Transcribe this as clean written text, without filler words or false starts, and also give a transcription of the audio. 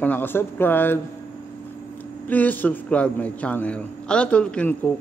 Pa nakasubscribe, please subscribe my channel, Alatul Ken Cook.